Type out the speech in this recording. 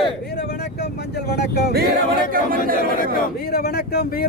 வீர வணக்கம், மஞ்சள் வணக்கம். வீர வணக்கம், மஞ்சள் வணக்கம். வீர வணக்கம், வீர.